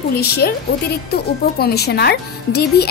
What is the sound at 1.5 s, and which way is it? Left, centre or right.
A woman's voice, left.